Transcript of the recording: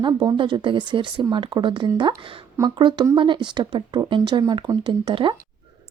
ಬೋಂಡ ಜೊತೆಗೆ ಸೇರಿಸಿ ಮಾಡಿಕೊಡೋದ್ರಿಂದ ಮಕ್ಕಳು ತುಂಬಾ ಇಷ್ಟಪಟ್ಟು ಎಂಜಾಯ್ ಮಾಡ್ಕೊಂಡು ತಿಂತಾರೆ.